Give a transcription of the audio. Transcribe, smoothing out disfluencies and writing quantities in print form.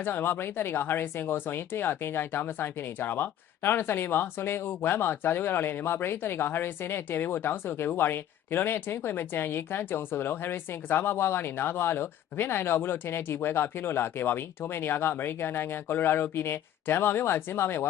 ကြောင့်မြန်မာပရိသတ်တွေက Harrison ကိုဆိုရင်တွေ့ရတင်းချိုင်းဓာမဆိုင်ဖြစ်နေကြတာပါ။2024မှာဆွလင်းဦး1မှာဂျာကျိုးရတော့လေမြန်မာပရိသတ်တွေက Harrison နဲ့တင်ပေးဖို့တောင်းဆိုခဲ့ဥပါတယ်။ဒီလိုနဲ့အထင်းခွေမကြံရေခမ်းကြုံဆိုသလို Harrison ကစားမဘွားကနေနားသွားလို့မဖြစ်နိုင်တော့ဘူးလို့ထင်တဲ့ဒီပွဲကဖြစ်လို့လာခဲ့ပါပြီ။ထိုးမဲ့နေရာကအမေရိကန်နိုင်ငံကိုလိုရာဒိုပြည်နယ်ဒန်မာမြို့မှာကျင်းပမဲ့